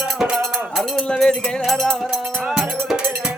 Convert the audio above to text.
అరువుల వేదికైనా Rama Rama.